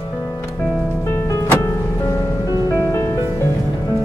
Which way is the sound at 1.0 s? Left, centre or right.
Left.